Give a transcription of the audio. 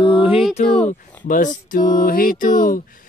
ही तू, बस तू ही तू।